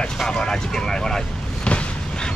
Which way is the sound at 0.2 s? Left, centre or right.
Centre.